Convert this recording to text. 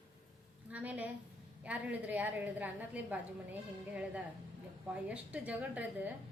ಆಮೇಲೆ ಯಾರು ಹೇಳಿದ್ರು ಯಾರು ಹೇಳಿದ್ರು ಅನ್ನತ್ಲೆ ಬಾಜು ಮನೆ ಹಿಂಗೆ ಹೇಳ್ದ. ಯಪ್ಪ, ಎಷ್ಟು ಜಗಡ್ರದು.